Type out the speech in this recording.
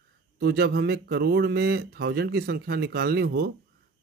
तो जब हमें करोड़ में थाउजेंड की संख्या निकालनी हो।